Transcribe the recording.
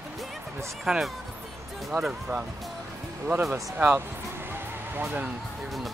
There's kind of a lot of us out, more than even the